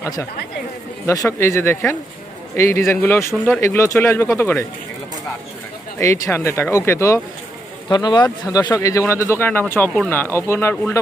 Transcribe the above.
আচ্ছা দর্শক, এই যে দেখেন এই ডিজাইনগুলো সুন্দর, এগুলো চলে আসবে কত করে? 800 টাকা। ওকে, তো ধন্যবাদ দর্শক। এই যে ওনাদের দোকানের নাম হচ্ছে অপর্ণা, অপর্ণার উল্টা।